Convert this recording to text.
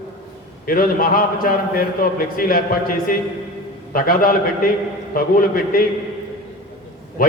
ఈరోజు మహాపచారం పేరుతో ఫ్లెక్సీలు ఏర్పాటు చేసి తగాదాలు పెట్టి తగువులు పెట్టి.